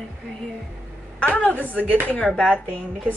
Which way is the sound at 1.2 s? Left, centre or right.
Left.